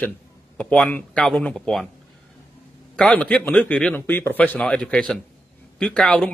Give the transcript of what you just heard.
ប្រព័ន្ធការអប់រំក្នុងប្រព័ន្ធក្រោយមកទៀតមនុស្សគេរៀនអំពី professional education គឺការអប់រំ។